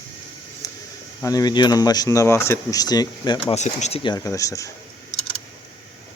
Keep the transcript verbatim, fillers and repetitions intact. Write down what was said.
Hani videonun başında bahsetmiştik, bahsetmiştik ya arkadaşlar.